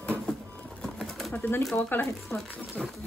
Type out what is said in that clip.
待って、何か分からへん。ちょっと待って。